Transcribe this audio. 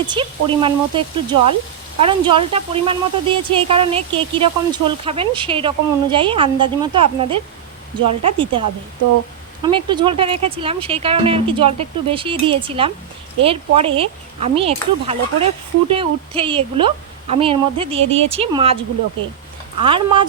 পরিমাণ মতো একটু জল, কারণ জলটা পরিমাণ মতো দিয়েছি এই কারণে কে কীরকম ঝোল খাবেন সেই রকম অনুযায়ী আন্দাজ মতো আপনাদের জলটা দিতে হবে। তো আমি একটু ঝোলটা রেখেছিলাম সেই কারণে আর কি জলটা একটু বেশিই দিয়েছিলাম। এরপরে আমি একটু ভালো করে ফুটে উঠতেই এগুলো আমি এর মধ্যে দিয়ে দিয়েছি মাছগুলোকে। আর মাছ।